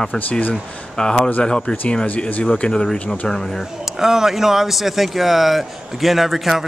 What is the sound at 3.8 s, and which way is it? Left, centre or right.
Speech, centre.